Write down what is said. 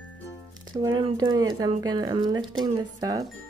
So what I'm doing is I'm lifting this up.